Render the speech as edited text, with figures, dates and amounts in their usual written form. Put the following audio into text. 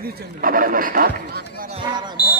আবার মোস্তাক।